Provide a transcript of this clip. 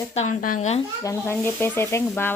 చేస్తూ ఉంటాంగా, దానికని చెప్పేసి అయితే ఇంక బాగా.